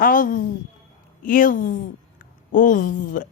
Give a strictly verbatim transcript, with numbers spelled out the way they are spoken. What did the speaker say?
அவ், இவ், உவ்.